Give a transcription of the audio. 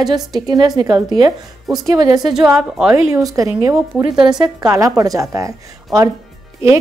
जो स्टिकीनेस निकलती है उसकी वजह से जो आप ऑयल यूज़ करेंगे वो पूरी तरह से काला पड़ जाता है। और एक